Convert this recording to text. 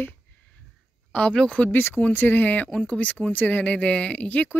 आप लोग ख़ुद भी सुकून से रहें, उनको भी सुकून से रहने दें। ये कोई।